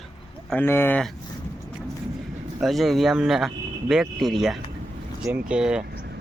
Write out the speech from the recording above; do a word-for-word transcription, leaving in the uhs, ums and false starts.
અને અજય વ્યામના બેક્ટેરિયા, જેમ કે.